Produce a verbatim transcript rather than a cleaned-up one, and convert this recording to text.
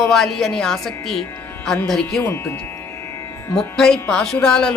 అనే ఆసక్తి అందరికీ ఉంటుంది. ముప్పై పాశురాలలో.